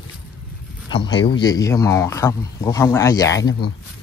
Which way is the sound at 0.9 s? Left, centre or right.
Centre.